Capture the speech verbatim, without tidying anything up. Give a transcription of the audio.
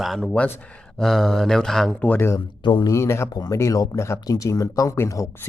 ารหรือว่า เอ่อแนวทางตัวเดิมตรงนี้นะครับ ผมไม่ได้ลบนะครับ จริง ๆ มันต้องเป็น